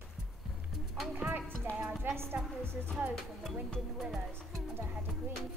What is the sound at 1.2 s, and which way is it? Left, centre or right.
A woman's voice, right.